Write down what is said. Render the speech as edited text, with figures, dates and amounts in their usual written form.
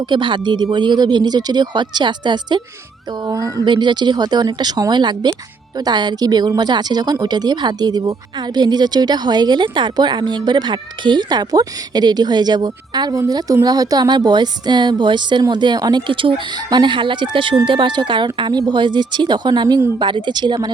ওকে ভাত দিয়ে দিব। এদিকে তো ভেন্ডি চচ্চড়ি হচ্ছে আস্তে আস্তে, তো ভেন্ডি চচ্চড়ি হতে অনেকটা সময় লাগবে, তো তাই আর কি বেগুন ভাজা আছে যখন ওইটা দিয়ে ভাত দিয়ে দিব। আর ভেন্ডি চচ্চড়িটা হয়ে গেলে তারপর আমি একবারে ভাত খেয়েই তারপর রেডি হয়ে যাব। আর বন্ধুরা, তোমরা হয়তো আমার ভয়েসের মধ্যে অনেক কিছু মানে হাল্লা চিৎকার শুনতে পারছো, কারণ আমি ভয়েস দিচ্ছি তখন আমি বাড়িতে ছিলাম, মানে।